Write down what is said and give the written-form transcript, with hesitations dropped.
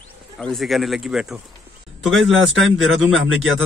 अब इसे कहने लगी बैठो। तो guys last time Dehradun में हमने किया था।